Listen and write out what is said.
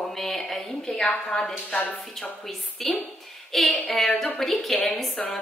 Come impiegata addetta all'ufficio acquisti e dopodiché mi sono